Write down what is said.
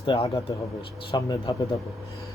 আগাতে হবে সামনে ধাপে ধাপে।